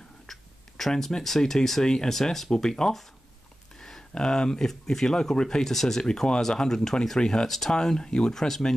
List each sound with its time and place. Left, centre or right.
0.3 s a sound: centre
1.2 s speech: centre
4.1 s speech: centre
5.7 s speech: centre
6.0 s speech: centre
7.4 s speech: centre